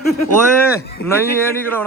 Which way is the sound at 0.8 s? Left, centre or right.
Left.